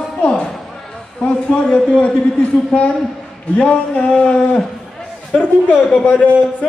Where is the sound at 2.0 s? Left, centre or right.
Left.